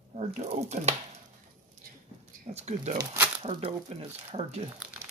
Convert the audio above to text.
Hard to open. That's good though. Hard to open is hard to